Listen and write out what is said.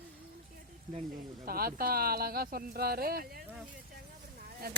தாத்தா அழகா சொல்றாரு.